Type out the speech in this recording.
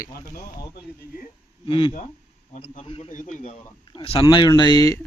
వాటిను అవతలికి దిగి వాటిని తరుముకుంటే యువతలకి తేవాలా. సన్నవి ఉన్నాయి.